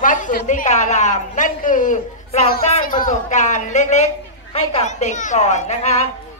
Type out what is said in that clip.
วัดสุนทิการาม นั่นคือเราสร้างประสบการณ์เล็กๆให้กับเด็กก่อนนะคะ